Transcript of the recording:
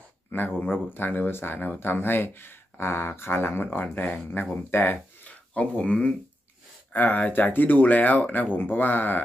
นะครับผมระบบทางเดินประสาทนะครับทำให้ ขาหลังมันอ่อนแรงนะครับผมแต่ของผม จากที่ดูแล้วนะผมเพราะว่า